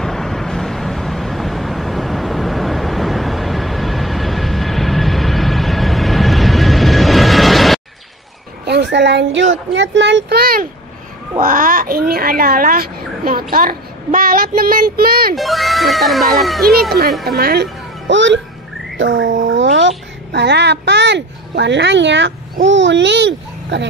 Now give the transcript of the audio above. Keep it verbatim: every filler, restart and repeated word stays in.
Yang selanjutnya teman-teman. Wah, ini adalah motor balap teman-teman. Motor balap ini teman-teman untuk balapan. Warnanya kuning. Keren.